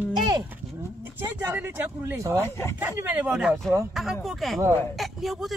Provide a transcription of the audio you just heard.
Cɛ jalen ni cɛ kurulen. Ça va? Kan jumɛn de b'aw da? Ça va? A ka ko kɛ. Nin ye moto.